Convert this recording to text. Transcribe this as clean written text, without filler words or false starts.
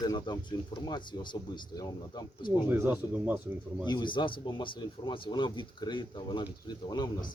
Надам цю інформацію особисто, я вам надам. Можна і засоби масової інформації. І засобам масової інформації, вона відкрита, вона в нас.